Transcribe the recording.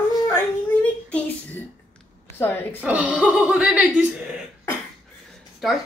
I mean, they make these. Sorry, excuse me. Oh, they make these. Darth.